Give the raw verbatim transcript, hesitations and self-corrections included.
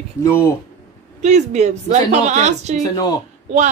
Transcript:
No. Please, babes. Like no, my ass cheek. Say no. Why?